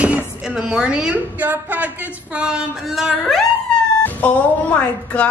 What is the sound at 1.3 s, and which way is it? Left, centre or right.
Speech, right.